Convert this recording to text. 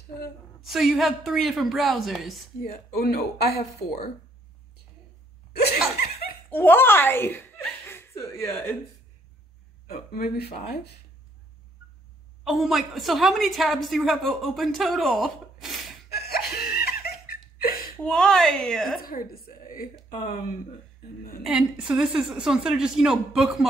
So you have 3 different browsers. Yeah. Oh no, I have 4. Why? So yeah, it's maybe 5. Oh my, so how many tabs do you have open total? Why? It's hard to say. And so this is, so instead of just, you know, bookmarking.